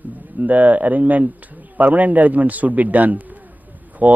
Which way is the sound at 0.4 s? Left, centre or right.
Right.